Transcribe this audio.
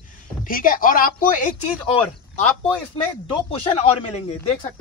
ठीक है। और आपको एक चीज और, आपको इसमें दो कुशन और मिलेंगे, देख सकते।